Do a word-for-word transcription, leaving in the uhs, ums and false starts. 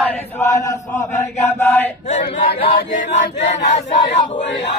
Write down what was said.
ولا صوف القبايل. المقاديم تنسى يا أخوي.